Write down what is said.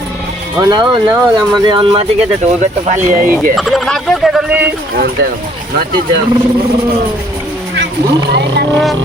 ও না, ও না, ও আমাদের অন মাটি কেটে তো ওই তো পালিয়ে আই গে। মাটি কে গলি। মাটি দাও।